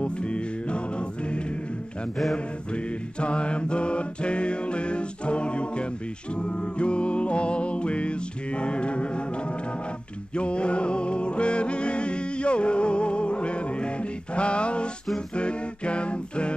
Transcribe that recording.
Fear. And every time the tale is told, you can be sure you'll always hear. You're ready, pals through thick and thin.